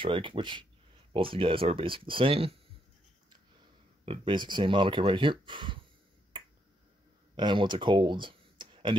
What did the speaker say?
Strike, which both you guys are basically the same. They're basic same model kit right here. And what's it called? And